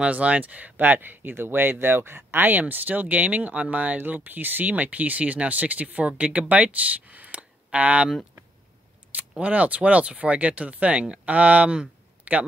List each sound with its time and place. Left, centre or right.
0.0 s speech: right
4.1 s speech: right
9.4 s speech: right
12.3 s a sound: right